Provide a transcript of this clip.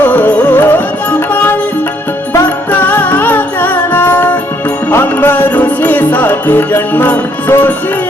पाळी भक्त जना अंबऋषीसाठी जन्म सोशी.